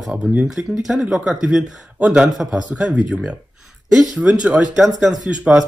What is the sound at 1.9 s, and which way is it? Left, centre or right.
Speech, right.